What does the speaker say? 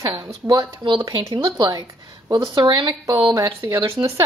Comes. What will the painting look like? Will the ceramic bowl match the others in the set?